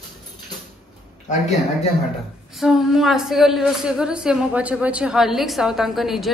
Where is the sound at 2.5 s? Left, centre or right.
Centre.